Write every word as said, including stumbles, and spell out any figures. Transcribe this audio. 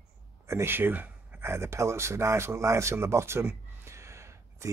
an issue. Uh, the pellets are nice, nice on the bottom.